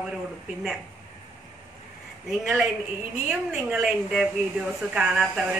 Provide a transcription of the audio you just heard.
പിന്നെ നിങ്ങൾ ഇനിയും നിങ്ങൾ എന്റെ വീഡിയോസ് കാണാത്തവരുണ്ടെങ്കിൽ.